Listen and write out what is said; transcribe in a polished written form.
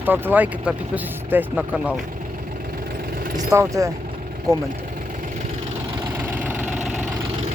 Ставте лайки та підписуйтесь на канал. І ставте коменти.